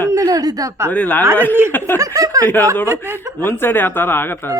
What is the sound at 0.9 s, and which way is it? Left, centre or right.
Speech, left.